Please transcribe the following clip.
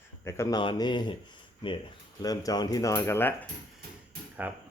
แต่ก็นอนนี่ เริ่มจองที่นอนกันแล้ว ครับ